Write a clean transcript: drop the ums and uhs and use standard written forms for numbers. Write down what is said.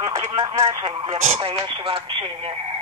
Не предназначен для настоящего общения.